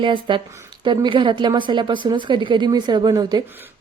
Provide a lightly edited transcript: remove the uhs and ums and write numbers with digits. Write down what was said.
असतात, तर मी घरातल्या मसाल्यापासूनच कधी कधी मिसळ बनवते.